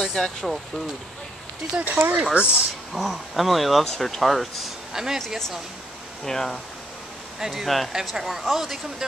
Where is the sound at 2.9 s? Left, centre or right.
Centre.